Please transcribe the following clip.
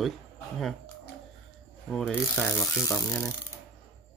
Ha. Mua để xài hoặc sưu tầm nha anh em.